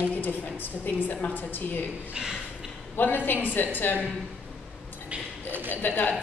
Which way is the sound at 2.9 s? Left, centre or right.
Left.